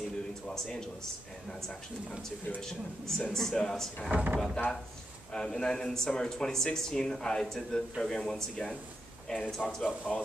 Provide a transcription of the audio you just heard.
Moving to Los Angeles, and that's actually come to fruition since, so I was kind of happy about that. And then in the summer of 2016, I did the program once again, and it talked about politics.